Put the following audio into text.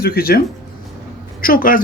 Dökeceğim. Çok az.